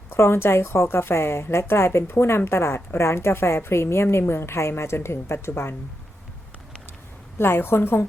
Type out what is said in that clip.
ครองใจคอกาแฟ และกลายเป็นผู้นำตลาดร้านกาแฟพรีเมียมในเมืองไทยมาจนถึงปัจจุบัน หลายคนคง